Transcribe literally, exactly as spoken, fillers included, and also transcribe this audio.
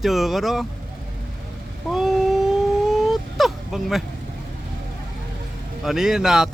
เจอก็เนาะ โอ้ตะเบิ่งไหม อันนี้นา